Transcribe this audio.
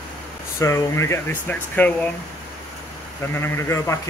So I'm going to get this next coat on, and then I'm going to go back